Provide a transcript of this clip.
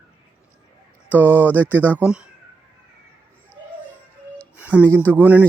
তো দেখতে থাকুন, আমি কিন্তু গুনে।